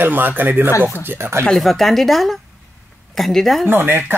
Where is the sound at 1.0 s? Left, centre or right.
Right.